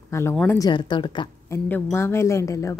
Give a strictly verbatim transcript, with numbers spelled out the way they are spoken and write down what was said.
നല്ലോണം ചേർത്ത് കൊടുക്കുക. എന്റെ ഉമ്മാമയെല്ലാം ഉണ്ടല്ലോ.